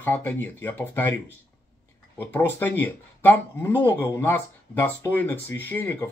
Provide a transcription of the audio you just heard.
Нет, я повторюсь. Вот просто нет. Там много у нас достойных священников.